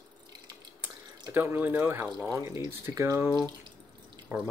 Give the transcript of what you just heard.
I don't really know how long it needs to go or